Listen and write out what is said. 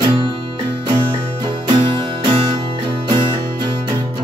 (no speech)